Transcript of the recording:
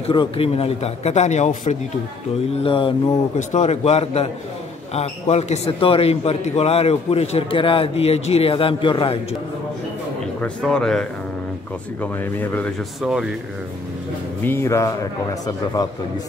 Microcriminalità. Catania offre di tutto, il nuovo questore guarda a qualche settore in particolare oppure cercherà di agire ad ampio raggio? Il questore, così come i miei predecessori, mira, e come ha sempre fatto, gli